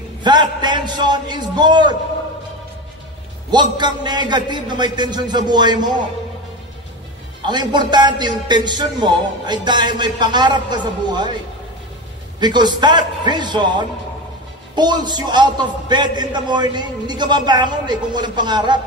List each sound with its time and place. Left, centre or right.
0.2 s a man's voice: centre
3.5 s a man's voice: centre
7.4 s a man's voice: centre
12.4 s a man's voice: centre